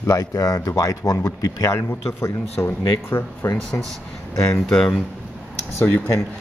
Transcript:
Like the white one would be Perlmutter, for instance, so nacre, for instance. And so you can